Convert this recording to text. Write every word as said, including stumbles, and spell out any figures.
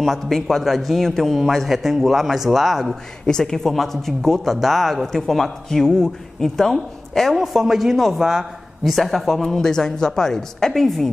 Formato bem quadradinho, tem um mais retangular, mais largo. Esse aqui em formato de gota d'água, tem um formato de U. Então, é uma forma de inovar, de certa forma, no design dos aparelhos. É bem-vindo.